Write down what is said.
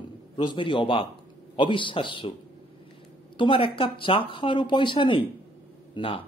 Rosemary অবাক, অবিশ্বাস্য। তোমার এক কাপ চা খাওয়ারও পয়সা নেই? না।